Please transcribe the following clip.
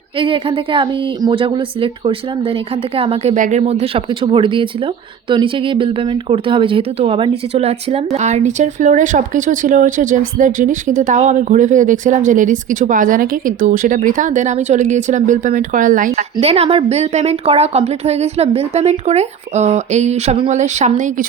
এই যে এখান থেকে আমি মোজাগুলো সিলেক্ট করছিলাম, দেন এখান থেকে আমাকে ব্যাগের মধ্যে সব কিছু ভরে দিয়েছিল। তো নিচে গিয়ে বিল পেমেন্ট করতে হবে যেহেতু, তো আবার নিচে চলে যাচ্ছিলাম। আর নিচের ফ্লোরে সব কিছু ছিল হচ্ছে জেন্টসদের জিনিস, কিন্তু তাও আমি ঘুরে ফিরে দেখছিলাম যে লেডিস কিছু পাওয়া যায় নাকি, কিন্তু সেটা বৃথা। দেন আমি চলে গিয়েছিলাম বিল পেমেন্ট করার লাইন। দেন আমার বিল পেমেন্ট করা কমপ্লিট হয়ে গেছিলো। বিল পেমেন্ট করে এই শপিং মলের সামনেই কিছু।